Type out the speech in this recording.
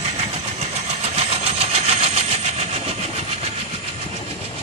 (no speech)